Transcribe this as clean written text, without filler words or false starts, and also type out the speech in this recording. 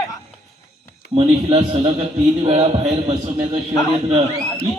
मनीषला सलग तीन वेळा बाहेर बसवण्याचं षडयंत्र.